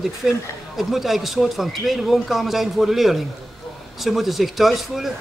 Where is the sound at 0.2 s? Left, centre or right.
Centre.